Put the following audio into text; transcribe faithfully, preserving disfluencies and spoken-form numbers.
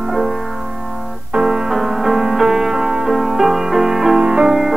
(no speech)